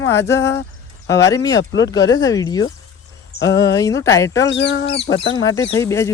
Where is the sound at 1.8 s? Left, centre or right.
Centre.